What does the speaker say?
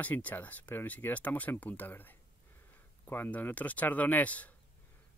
Hinchadas, pero ni siquiera estamos en punta verde. Cuando en otros chardonnays.